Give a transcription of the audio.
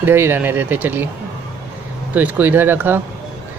इधर ही रहने देते, चलिए। तो इसको इधर रखा।